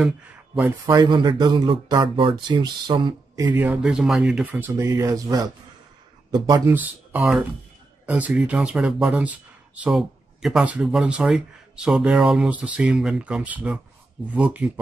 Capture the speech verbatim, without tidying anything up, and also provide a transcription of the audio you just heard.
While five hundred doesn't look that broad, it seems some area, there's a minute difference in the area as well. The buttons are L C D transmittive buttons, so capacitive buttons, sorry, so they're almost the same when it comes to the working part.